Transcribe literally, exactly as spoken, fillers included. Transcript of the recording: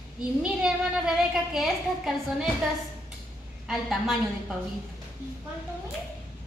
Y mire, hermana Rebeca, que estas calzonetas al tamaño de Paulito. ¿Y cuánto mide?